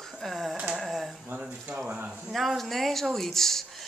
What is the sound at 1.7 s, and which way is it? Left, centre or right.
Speech, right.